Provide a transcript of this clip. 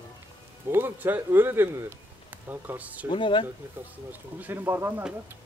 Oğlum çay öyle demlenir. Tam karsız çay. Bu ne lan? Kubi senin bardağın nerede?